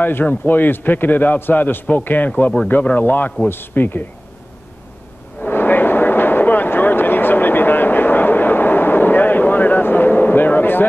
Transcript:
Kaiser employees picketed outside the Spokane Club where Governor Locke was speaking. Come on, George, I need somebody behind me. Yeah, he wanted us. They're upset.